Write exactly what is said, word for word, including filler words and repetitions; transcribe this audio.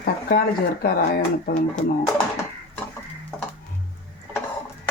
തക്കാളി ചേർക്കാറായോന്നിപ്പോൾ നമുക്ക് നോക്കാം.